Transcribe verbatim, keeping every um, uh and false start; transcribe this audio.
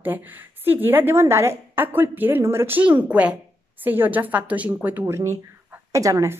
Si tira e devo andare a colpire il numero cinque se io ho già fatto cinque turni e già non è